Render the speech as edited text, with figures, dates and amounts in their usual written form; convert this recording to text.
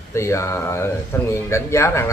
Thì Thanh Nguyên đánh giá rằng.